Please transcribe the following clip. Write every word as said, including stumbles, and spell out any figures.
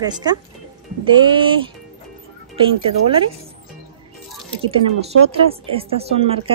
Fresca de veinte dólares. Aquí tenemos otras. Estas son marca